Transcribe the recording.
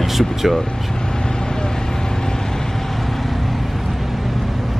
Supercharged.